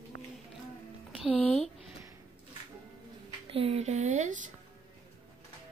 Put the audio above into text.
Okay, there it is.